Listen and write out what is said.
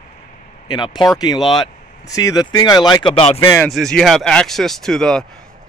In a parking lot. See, the thing I like about vans is you have access to the